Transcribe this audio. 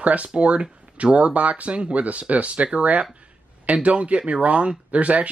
Pressboard drawer boxing with a sticker wrap. And don't get me wrong, there's